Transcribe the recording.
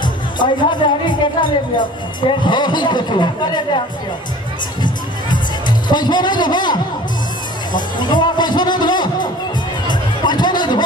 पैसा देहरी केटा लेबी अब? हाँ, देखो। करे दे हमके। पैसा नहीं देबा, पैसा नहीं देबा, पैसा नहीं देबा।